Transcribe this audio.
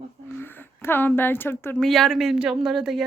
Tamam, ben çok durmayayım. Yarın benim camlara da gel.